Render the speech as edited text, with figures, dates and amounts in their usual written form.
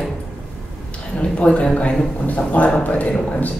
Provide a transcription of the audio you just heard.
Hän oli poika, joka ei nukkunut, molemmat pojat ei nukkunut.